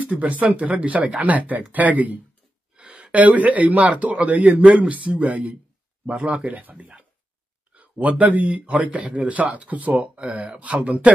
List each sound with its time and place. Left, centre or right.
0.0 s speech: right
6.8 s speech: centre
7.7 s speech: right